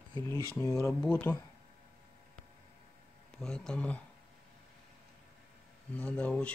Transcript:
и лишнюю работу. Поэтому надо очень.